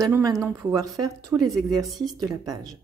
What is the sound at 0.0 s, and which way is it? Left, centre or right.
Speech, centre.